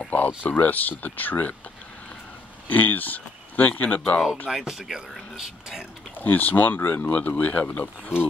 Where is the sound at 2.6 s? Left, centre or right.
Left.